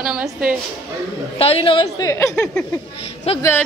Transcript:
नमस्ते ताजी, नमस्ते। सबसे।